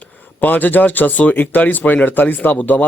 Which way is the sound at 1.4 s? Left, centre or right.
Left.